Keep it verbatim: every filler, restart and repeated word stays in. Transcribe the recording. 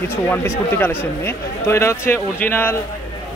কিছু one piece kurti collection নিয়ে। তো এটা হচ্ছে অরিজিনাল।